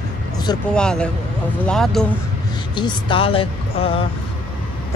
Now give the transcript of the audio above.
Узурпували владу і стали.